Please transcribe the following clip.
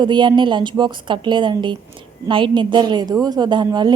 ఉదయాన్నే lunch box కట్టలేదండి, night నిద్ర లేదు. సో దానివల్ల.